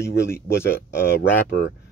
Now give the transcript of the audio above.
You really was a rapper.